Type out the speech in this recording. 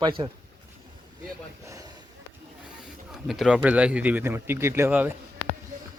પાછળ. મિત્રો, આપણે જાય ધીમે ધીમે ટિકિટ લેવા આવે.